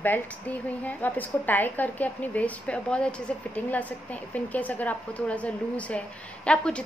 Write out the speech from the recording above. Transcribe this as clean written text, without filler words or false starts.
Belt दी हुई हैं, तो आप इसको टाई करके अपनी वेस्ट पे बहुत अच्छे से फिटिंग ला सकते हैं। If in case अगर आपको थोड़ा सा लूज है या आपको।